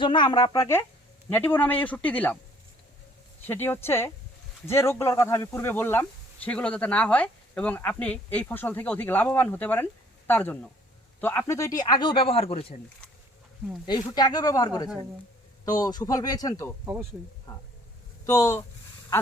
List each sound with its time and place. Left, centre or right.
0.0 s speech: centre
3.4 s speech: centre; by 12.7 s left
13.8 s speech: centre
15.8 s speech: centre
16.8 s speech: centre
17.5 s speech: centre